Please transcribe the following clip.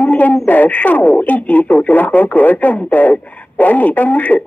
天的上午立即组织了合格证的管理办公室。